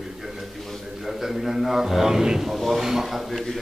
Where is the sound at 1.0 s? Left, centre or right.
Centre.